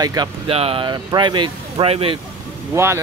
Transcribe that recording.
Like a private water.